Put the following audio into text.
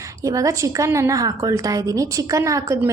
ಇವಾಗ ಚಿಕನನ್ನು ಹಾಕ್ಕೊಳ್ತಾ ಇದ್ದೀನಿ. ಚಿಕನ್ ಹಾಕಿದ್ಮೇಲೆ.